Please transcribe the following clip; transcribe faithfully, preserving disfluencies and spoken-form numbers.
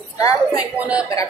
Subscribers ain't going up, but I